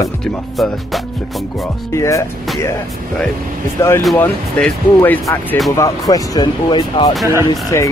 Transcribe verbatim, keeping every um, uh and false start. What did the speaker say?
Do my first backflip on grass. Yeah, yeah, right. It's the only one that is always active, without question, always out doing his thing.